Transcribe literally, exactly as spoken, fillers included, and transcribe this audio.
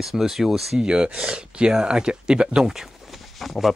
Ce monsieur aussi euh, qui a un... Eh ben, donc, on va